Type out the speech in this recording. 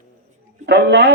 Tolla.